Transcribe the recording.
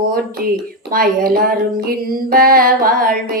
போற்றி மயலரும் இன்ப வாழ்வே.